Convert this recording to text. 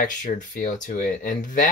Textured feel to it, and that